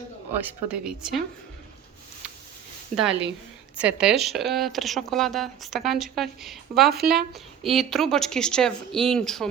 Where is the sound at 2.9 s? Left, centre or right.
Right.